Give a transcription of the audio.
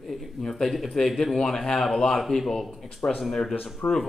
You know, if they didn't want to have a lot of people expressing their disapproval.